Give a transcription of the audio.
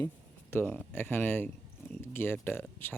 তো এখানে গিয়ে একটা।